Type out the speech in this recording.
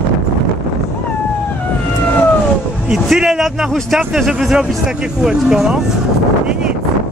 I tyle lat na huśtawce, żeby zrobić takie kółeczko, no. I nic.